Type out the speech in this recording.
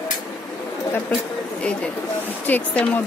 তারপর এই যে চেক্সের মধ্যে।